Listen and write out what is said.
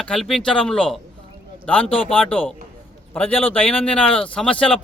కల్పించడంలో, దాంతోపాటు ప్రజలు దైనందిన సమస్యల.